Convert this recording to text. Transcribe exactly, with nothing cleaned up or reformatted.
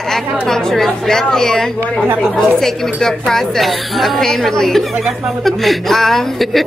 Acupuncturist Beth here. She's taking me through a process of pain relief. Um,